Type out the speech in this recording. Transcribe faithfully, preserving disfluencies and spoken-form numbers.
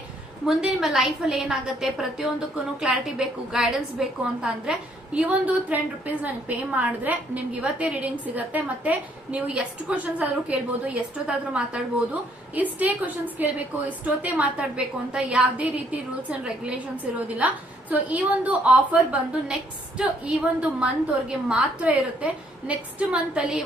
ಮುಂದೆ ನಿಮ್ಮ ಲೈಫ್ ಅಲ್ಲಿ ಏನಾಗುತ್ತೆ, ಪ್ರತಿಯೊಂದಕ್ಕೂ ಕ್ಲಾರಿಟಿ ಬೇಕು, ಗೈಡೆನ್ಸ್ ಬೇಕು ಅಂತ ಅಂದ್ರೆ ಈ ಒಂದು three hundred rupees ನಂಗೆ ಪೇ ಮಾಡಿದ್ರೆ ನಿಮ್ಗೆ ಇವತ್ತೇ ರೀಡಿಂಗ್ ಸಿಗತ್ತೆ. ಮತ್ತೆ ನೀವು ಎಷ್ಟು ಕ್ವಶನ್ಸ್ ಆದ್ರೂ ಕೇಳ್ಬೋದು, ಎಷ್ಟೊತ್ತಾದ್ರೂ ಮಾತಾಡ್ಬೋದು. ಇಷ್ಟೇ ಕ್ವಶನ್ಸ್ ಕೇಳಬೇಕು, ಇಷ್ಟೊತ್ತೇ ಮಾತಾಡ್ಬೇಕು ಅಂತ ಯಾವುದೇ ರೀತಿ rules and regulations ಇರೋದಿಲ್ಲ. ಸೊ ಈ ಒಂದು ಆಫರ್ ಬಂದು ನೆಕ್ಸ್ಟ್ ಈ ಒಂದು ಮಂತ್ ವರ್ಗೆ ಮಾತ್ರ ಇರುತ್ತೆ. ನೆಕ್ಸ್ಟ್ ಮಂತ್ ಅಲ್ಲಿ.